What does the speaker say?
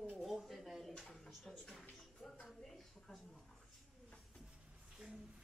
Ovde velike, što ćeš? Pokaži malo.